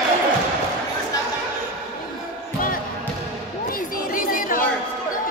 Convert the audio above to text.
3-0.